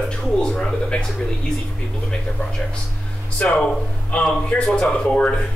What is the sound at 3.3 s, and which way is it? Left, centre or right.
A man's voice, centre.